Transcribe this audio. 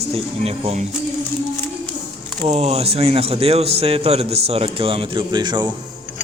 І не помню. О, сьогодні находився, я теж десь 40 кілометрів пройшов.